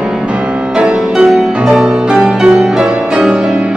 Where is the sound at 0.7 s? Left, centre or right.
Centre.